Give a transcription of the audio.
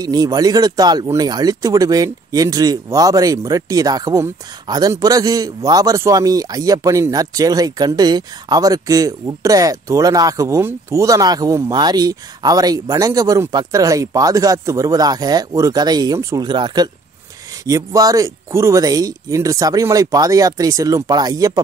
நீ வழிகெடுத்தால் உன்னை அழித்து விடுவேன் என்று வாபரை மிரட்டியதாகவும், அதன் பிறகு வாவர் சுவாமி ஐயப்பனின் நற்செயல்களைக் கண்டு அவருக்கு உற்ற தோழனாகவும் தூதனாகவும் மாறி அவரை வணங்க வரும் பக்தர்களை பாதுகாத்து வருவதாக ஒரு கதையையும் சொல்கிறார்கள். எவ்வாறு கூறுவதை இன்று சபரிமலை பாத யாத்திரை செல்லும் பல ஐயப்ப